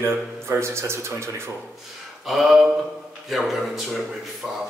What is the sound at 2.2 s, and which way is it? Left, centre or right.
A man's voice, centre.